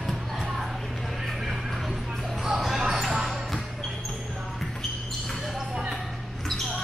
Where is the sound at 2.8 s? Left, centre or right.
Centre.